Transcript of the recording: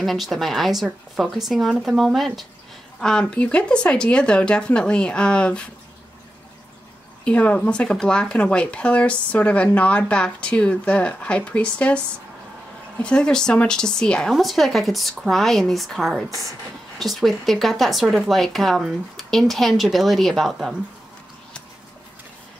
Image that my eyes are focusing on at the moment. You get this idea, though, definitely of you have almost like a black and a white pillar, sort of a nod back to the High Priestess. I feel like there's so much to see. I almost feel like I could scry in these cards, just with, they've got that sort of like intangibility about them.